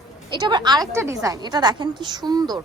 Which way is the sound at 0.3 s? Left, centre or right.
Centre.